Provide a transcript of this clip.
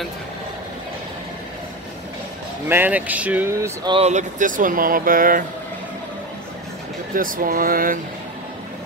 Manic shoes. Oh, look at this one, Mama Bear. Look at this one.